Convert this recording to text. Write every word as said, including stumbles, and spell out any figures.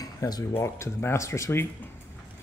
As we walk to the master suite.